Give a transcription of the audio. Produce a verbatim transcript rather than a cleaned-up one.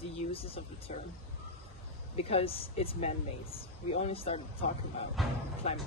The uses of the term, because it's man-made. We only started talking about climate.